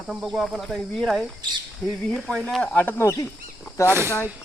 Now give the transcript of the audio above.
प्रथम बघू आपण आता ही विहीर आहे. ही विहीर पहिले आटत नव्हती, तर आता काय.